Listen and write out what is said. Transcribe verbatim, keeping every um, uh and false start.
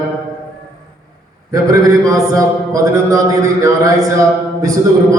ഫെബ്രുവരി മാസം പതിനൊന്നാം തീയതി ഞായറാഴ്ച വിശുദ്ധ കുർബാന.